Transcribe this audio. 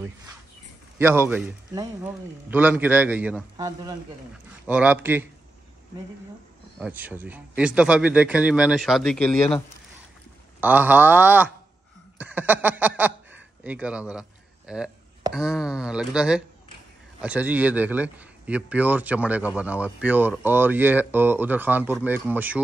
या हो गई है? नहीं, हो गई है। दुल्हन की रह गई है ना? हाँ, दुल्हन की रह गई। और आपकी? मेरी भी हो। अच्छा जी, इस दफ़ा भी देखें जी, मैंने शादी के लिए ना, आहा, ये करा ज़रा, हाँ लगता है। अच्छा जी, ये देख ले, ये प्योर चमड़े का बना हुआ है, प्योर। और ये उधर खानपुर में एक मशहूर।